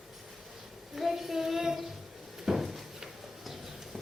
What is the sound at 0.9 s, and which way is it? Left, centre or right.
Child singing, centre.